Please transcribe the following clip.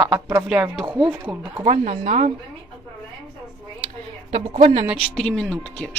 Отправляю в духовку буквально на 4 минутки.